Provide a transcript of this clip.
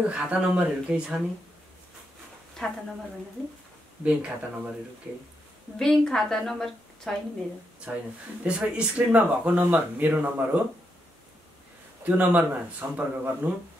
खाता नम्बरहरू केही छ नि? खाता नम्बर भन्नाले? ब्याङ्क खाता नम्बरहरू केही? ब्याङ्क खाता नम्बर छैन मेरो। छैन। त्यसो भए स्क्रिनमा भएको नम्बर मेरो नम्बर हो, त्यो नम्बरमा सम्पर्क गर्नु।